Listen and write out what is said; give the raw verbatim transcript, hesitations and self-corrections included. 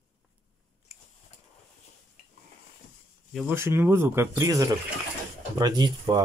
Я больше не буду, как призрак, бродить по